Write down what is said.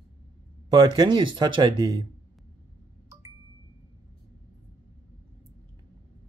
But it's going to use Touch ID.